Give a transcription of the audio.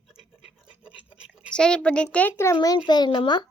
சரி, இப்போ நீ தேய்க்கிற மீன் பேர் என்னம்மா?